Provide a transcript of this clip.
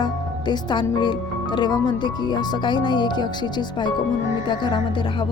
ते स्थान मिळेल. तर रेवा म्हणते की असं काही नाही आहे की अक्षयचीच बायको म्हणून मी त्या घरामध्ये राहावं.